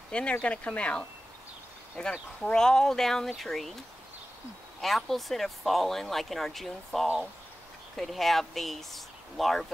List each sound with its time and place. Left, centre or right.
0.1 s speech: centre
4.8 s speech: centre